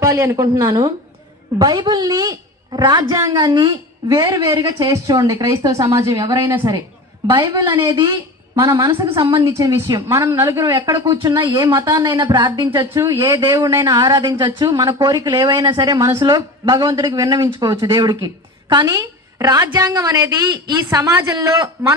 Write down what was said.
చెప్పాలి అనుకుంటున్నాను. బైబిల్ని రాజ్యాంగాన్ని వేరువేరుగా చేసి చూడండి క్రైస్తవ సమాజం ఎవరైనా సరే. బైబిల్ అనేది మన మనసుకు సంబంధించిన విషయం. మనం నలుగురు ఎక్కడ కూర్చున్నా ఏ మతాన్నైనా ప్రార్థించవచ్చు, ఏ దేవుడినైనా ఆరాధించవచ్చు, మన కోరికలు ఏవైనా సరే మనసులో భగవంతుడికి విన్నవించుకోవచ్చు దేవుడికి. కానీ రాజ్యాంగం అనేది ఈ సమాజంలో మన